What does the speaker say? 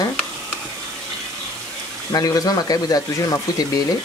Malheureusement makayabu ezala toujours na mafuta ebele.